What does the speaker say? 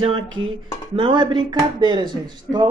Aqui não é brincadeira, gente.